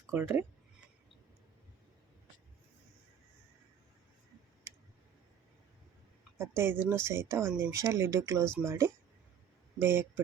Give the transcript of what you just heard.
ಕೊಡ್ರಿ. ಮತ್ತು ಇದನ್ನು ಸಹಿತ ಒಂದು ನಿಮಿಷ ಲಿಡ್ ಕ್ಲೋಸ್ ಮಾಡಿ ಬೇಯಕ್ಕೆ.